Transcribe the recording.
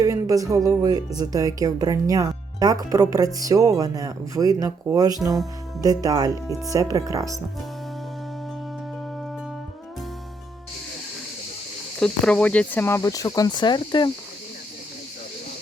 Він без голови, зато яке вбрання. Як пропрацьоване, видно кожну деталь, і це прекрасно. Тут проводяться, мабуть, що концерти.